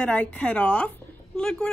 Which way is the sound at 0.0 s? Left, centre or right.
Centre.